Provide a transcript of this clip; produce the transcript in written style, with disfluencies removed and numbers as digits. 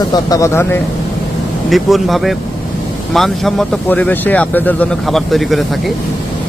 তত্ত্বাবধানে নিপুণভাবে মানসম্মত পরিবেশে আপনাদের জন্য খাবার তৈরি করে থাকি।